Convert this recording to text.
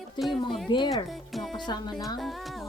Ito yung mga bear, no, kasama ng